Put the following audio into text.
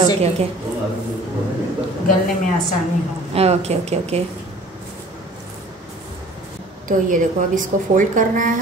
Okay okay. गलने में आसानी हो। Okay okay okay. तो ये देखो अब इसको फोल्ड करना है।